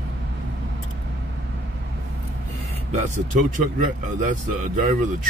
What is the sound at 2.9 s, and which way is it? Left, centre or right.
Speech, right.